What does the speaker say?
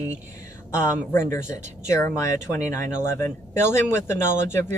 renders it. Jeremiah 29:11. Fill him with the knowledge of